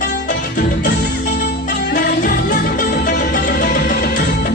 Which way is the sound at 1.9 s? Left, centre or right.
Left.